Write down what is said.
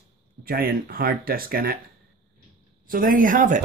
giant hard disk in it. So there you have it.